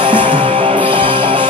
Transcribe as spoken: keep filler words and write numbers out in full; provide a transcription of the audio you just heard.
(no speech)